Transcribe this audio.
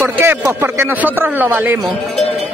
¿Por qué? Pues porque nosotros lo valemos.